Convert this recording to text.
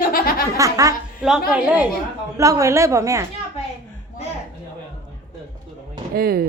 ล็อกไว้เลย ล็อกไว้เลยบ่แม่ ย่อไปเด้อ อันนี้เอาไปเติมสูตรออกมา เออ